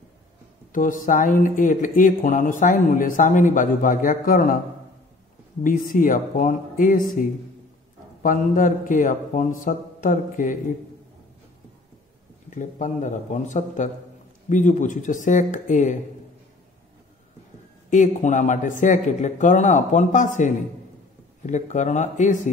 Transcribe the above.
તો સાઇન એ એટલે એ ખૂણાનું સાઇન મૂલ્ય સામેની બાજુ ભાગ્યા કર્ણ, BC upon AC, 15 કે અપોન 17 કે, એટલે 15 અપોન 17. બીજું પૂછ્યું છે સેક એ. એ ખૂણા માટે સેક એટલે કર્ણ અપોન પાસેની, એટલે કર્ણ એસી.